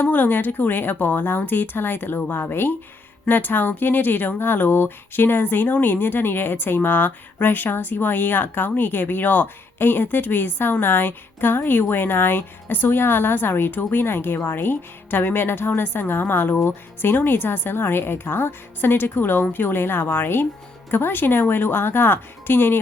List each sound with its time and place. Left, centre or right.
0.0 s a woman's voice: left